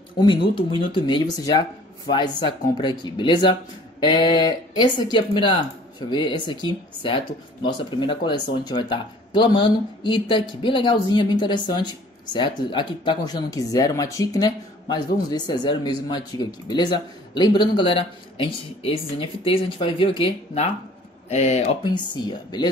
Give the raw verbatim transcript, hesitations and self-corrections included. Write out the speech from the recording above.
Um minuto, um minuto e meio, você já faz essa compra aqui, beleza? É, essa aqui é a primeira, deixa eu ver, essa aqui, certo? Nossa primeira coleção, a gente vai tá clamando e tá aqui, bem legalzinha, bem interessante, certo? Aqui tá constando que zero Matic, né? Mas vamos ver se é zero mesmo Matic aqui, beleza? Lembrando, galera, a gente, esses N F Ts a gente vai ver o que? Na é, OpenSea, beleza?